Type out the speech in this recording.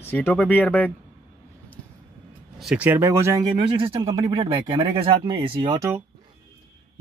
सीटों पे भी एयरबैग, 6 एयरबैग हो जाएंगे। Music system company fitted, back कैमरे के साथ में, AC auto.